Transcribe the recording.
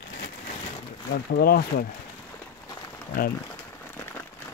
And for the last one.